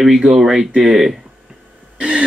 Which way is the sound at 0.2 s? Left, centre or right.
Centre.